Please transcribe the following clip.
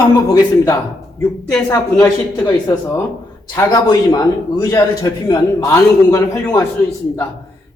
한번 보겠습니다. 6대4 분할 시트가 있어서 작아 보이지만 의자를 접히면 많은 공간을 활용할 수 있습니다.